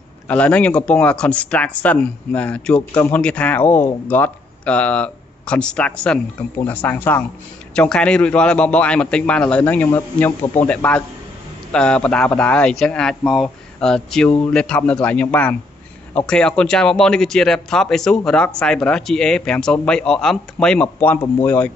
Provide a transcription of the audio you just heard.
ឥឡូវហ្នឹងខ្ញុំកំពុង construction បាទជួបក្រុមហ៊ុនគេថាអូ got construction កំពុងតែសាងសង់ចុងខែនេះរួចរាល់ហើយបងបងអាចមកទិញបានឥឡូវហ្នឹងខ្ញុំកំពុងតែបើកបដាបដាហើយអញ្ចឹងអាចមកជាវ laptop នៅកន្លែងខ្ញុំបាន។ OK អរគុណច្រើនបងបងនេះគឺជា laptop Asus ROG Zephyrus GA 503 RM ថ្មី1600។